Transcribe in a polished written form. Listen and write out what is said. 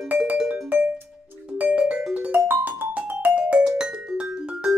(no speech)